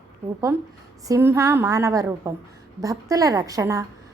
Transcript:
రూపం, సింహ మానవ రూపం, భక్తుల రక్షణ.